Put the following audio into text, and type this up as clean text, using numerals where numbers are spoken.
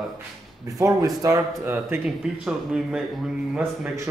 Before we start taking pictures, we must make sure.